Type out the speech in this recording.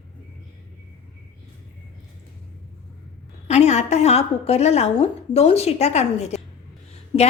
आणि आता ह्या कुकरला लावून 2 शिट्या काढून घेते.